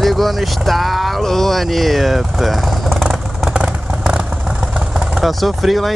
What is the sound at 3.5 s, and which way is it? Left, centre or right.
Vehicle, centre.